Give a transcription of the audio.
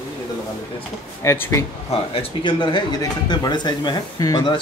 इधर लगा लेते हैं इसको। HP। हाँ, HP के अंदर है, ये देख सकते हैं बड़े साइज में है, 15।